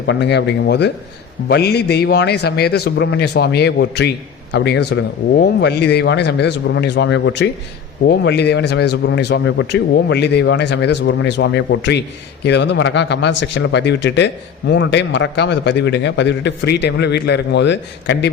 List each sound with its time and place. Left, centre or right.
0.1 s a man's voice: left